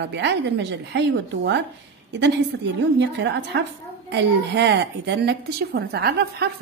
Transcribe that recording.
الرابعة. إذا مجال الحي والدوار. إذا حصة اليوم هي قراءة حرف الهاء. إذا نكتشف ونتعرف حرف.